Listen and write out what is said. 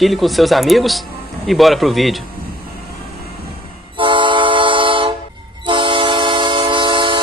Com seus amigos e bora pro vídeo.